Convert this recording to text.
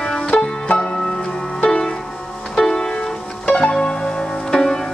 (no speech)